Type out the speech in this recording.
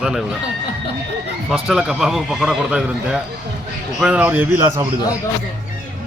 ಇಲ್ಲ ಇವಾಗ. ಫಸ್ಟ್ ಎಲ್ಲ ಕಬಾಬು ಪಕೋಡ ಕೊಡ್ತಾ ಇದ್ರಂತೆ. ಉಪೇಂದ್ರ ಅವ್ರು ಹೆವಿ ಲಾಸ್ ಆಗ್ಬಿಟ್ಟಿದ್ದಾರೆ. ಹೌದೌದು.